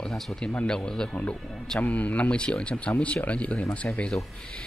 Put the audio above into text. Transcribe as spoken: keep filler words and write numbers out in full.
Ra số tiền ban đầu rơi khoảng độ một trăm năm mươi triệu đến một trăm sáu mươi triệu là anh chị có thể mang xe về rồi.